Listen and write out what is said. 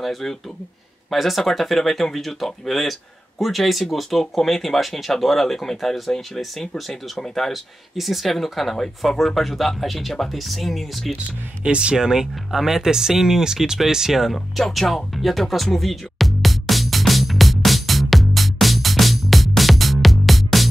Canais do YouTube. Mas essa quarta-feira vai ter um vídeo top, beleza? Curte aí se gostou, comenta embaixo que a gente adora ler comentários, a gente lê 100% dos comentários e se inscreve no canal aí, por favor, para ajudar a gente a bater 100 mil inscritos esse ano, hein? A meta é 100 mil inscritos para esse ano. Tchau, tchau e até o próximo vídeo.